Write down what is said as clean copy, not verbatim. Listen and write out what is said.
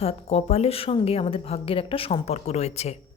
অর্থাৎ কপালের সঙ্গে আমাদের ভাগ্যের একটা সম্পর্ক রয়েছে।